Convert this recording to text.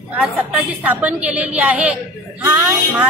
आज सत्ता जी स्थापन केलेली आहे, हा.